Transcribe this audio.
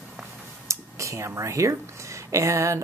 Camera here. And